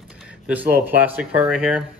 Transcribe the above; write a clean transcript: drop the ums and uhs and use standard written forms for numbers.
This little plastic part right here,